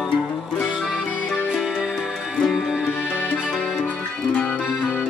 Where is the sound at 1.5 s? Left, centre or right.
Centre.